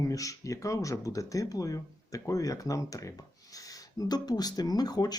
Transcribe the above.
Яка вже буде теплою, такою, як нам треба. Допустимо, ми хочемо.